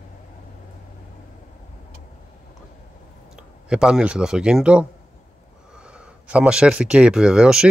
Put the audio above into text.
Επανήλθε το αυτοκίνητο. Θα μας έρθει και η επιβεβαίωση.